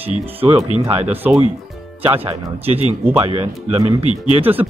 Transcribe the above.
期所有平台的收益加起来呢，接近500元人民币，也就是。